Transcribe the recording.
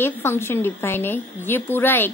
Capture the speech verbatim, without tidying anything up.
ये function define है, ये पूरा एक।